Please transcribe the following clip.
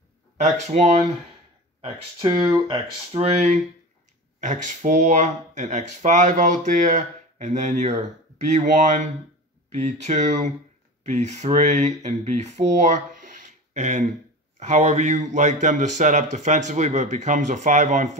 X1, X2, X3, X4, and X5 out there. And then your B1, B2, B3, and B4. And however you like them to set up defensively, but it becomes a 5-on-4.